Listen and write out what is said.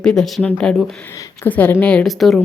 దర్శన్ అంటాడు. ఇక శరణ్య ఏడుస్తూ.